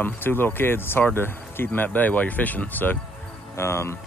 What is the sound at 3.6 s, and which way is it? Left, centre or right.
Speech, left.